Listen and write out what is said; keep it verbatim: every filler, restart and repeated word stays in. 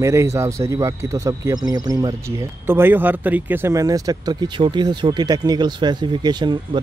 मेरे हिसाब से जी, बाकी तो सबकी अपनी अपनी मर्जी है। तो भाई हर तरीके से मैंने इस ट्रैक्टर की छोटी से छोटी टेक्निकल स्पेसिफिकेशन।